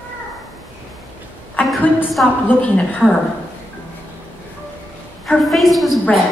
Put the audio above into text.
I couldn't stop looking at her. Her face was red.